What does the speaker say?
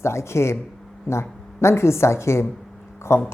สายเคลมนะนั่นคือสายเคลมของ